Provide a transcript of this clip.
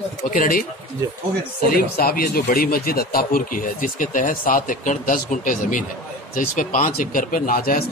Okay ready. Salim साहब, ये जो बड़ी मस्जिद अत्तापुर की है जिसके तहत 7 एकड़ 10 गुंठे जमीन है, जिसपे 5 एकड़ पे नाजायज।